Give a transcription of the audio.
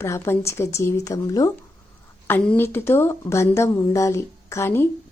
ప్రాపంచిక జీవితంలో అన్నిటితో బంధం ఉండాలి, కానీ.